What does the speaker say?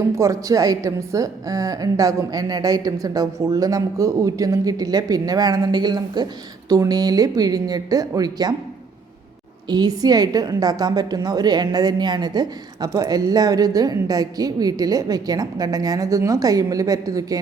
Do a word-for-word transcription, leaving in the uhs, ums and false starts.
കുറച്ച് ഐറ്റംസ് ഉണ്ടാകും, എണ്ണയുടെ ഐറ്റംസ് ഉണ്ടാകും. ഫുള്ള് നമുക്ക് ഊറ്റിയൊന്നും കിട്ടില്ല. പിന്നെ വേണമെന്നുണ്ടെങ്കിൽ നമുക്ക് തുണിയിൽ പിഴിഞ്ഞിട്ട് ഒഴിക്കാം. ഈസി ആയിട്ട് ഉണ്ടാക്കാൻ പറ്റുന്ന ഒരു എണ്ണ തന്നെയാണിത്. അപ്പോൾ എല്ലാവരും ഇത് ഉണ്ടാക്കി വീട്ടിൽ വെക്കണം. കണ്ട, ഞാനിതൊന്ന് കയ്യുമ്മൽ പരട്ടി നോക്കി.